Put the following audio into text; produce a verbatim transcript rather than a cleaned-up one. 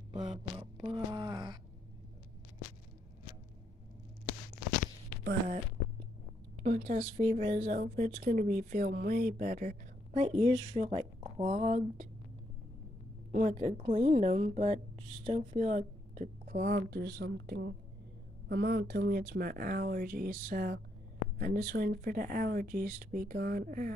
Blah, blah, blah. But once this fever is over, it's gonna be feeling way better. My ears feel like clogged. Like I cleaned them, but still feel like they're clogged or something. My mom told me it's my allergies, so I'm just waiting for the allergies to be gone.